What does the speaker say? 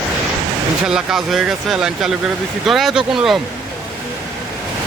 ইনশাল্লাহ কাজ হয়ে গেছে, লাইন চালু করে দিচ্ছি। ধরায় তো কোনো রকম।